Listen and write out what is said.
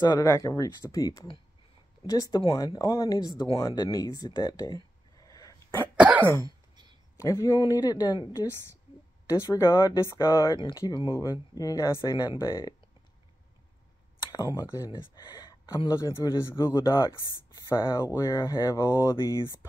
So that I can reach the people. Just the one. All I need is the one that needs it that day. If you don't need it, then just disregard, discard, and keep it moving. You ain't got to say nothing bad. Oh my goodness. I'm looking through this Google Docs file where I have all these